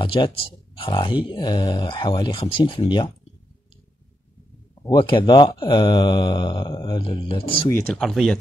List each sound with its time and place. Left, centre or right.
0.0 s speech: left
4.8 s speech: centre
7.7 s speech: centre